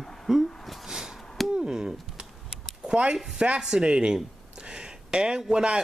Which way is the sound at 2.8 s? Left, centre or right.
Right.